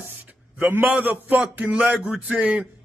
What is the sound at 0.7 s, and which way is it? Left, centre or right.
A man's voice, right.